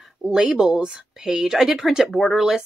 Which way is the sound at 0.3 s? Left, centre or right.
Centre.